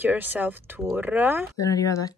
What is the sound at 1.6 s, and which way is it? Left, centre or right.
Speech, left.